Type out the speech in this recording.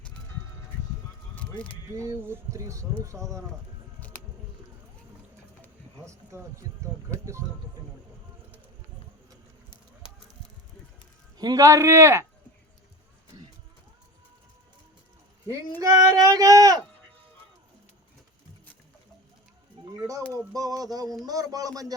ಉಬ್ಬಿ ಉತ್ರಿ ಸರು ಸಾಧಾರಣ ಹಸ್ತ ಚಿತ್ತ ಗಟ್ಟಿ ಸ್ವರೂಪಕ್ಕೆ ನೋಡ್ಕೊ. ಹಿಂಗಾರ್ರಿ. ಹಿಂಗಾರ್ಯಾಗ ನೀಡ ಒಬ್ಬವಾದ ಉಣ್ಣೋರ್ ಬಾಳ ಮಂದಿ.